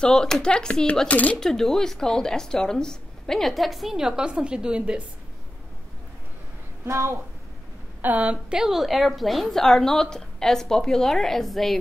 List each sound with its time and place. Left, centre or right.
0.0 s speech: centre
1.4 s a woman's voice: centre
6.9 s a woman's voice: right
8.0 s a woman's voice: right; by 11.8 s centre